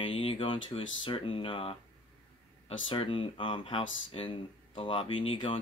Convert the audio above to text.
You need to go into a certain house in the lobby. You need to go